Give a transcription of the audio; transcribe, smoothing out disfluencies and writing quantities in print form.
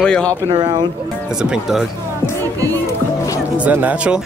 You're hopping around. It's a pink dog. Is that natural?